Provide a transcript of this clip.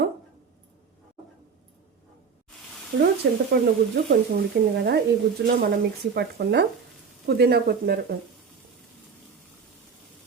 ఇప్పుడు చింతపండు గుజ్జు కొంచెం ఉడికింది కదా, ఈ గుజ్జులో మనం మిక్సీ పట్టుకున్న పుదీనా కొత్తిమీర.